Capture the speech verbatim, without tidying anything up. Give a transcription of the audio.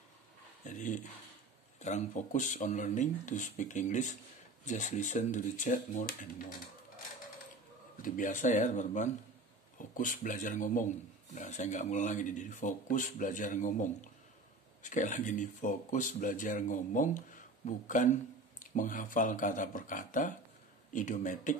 Jadi sekarang fokus on learning to speak English, just listen to the chat more and more. Seperti biasa ya, teman-teman, fokus belajar ngomong. Nah, saya nggak ngulang lagi, jadi fokus belajar ngomong. Sekali lagi nih, fokus belajar ngomong, bukan menghafal kata per kata, idiomatic.